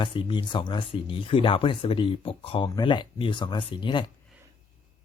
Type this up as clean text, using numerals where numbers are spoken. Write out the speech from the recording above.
ราศีมีนสองราศีนี้คือดาวพฤหัสบดีปกครองนั่นแหละ มีอยู่สองราศีนี้แหละ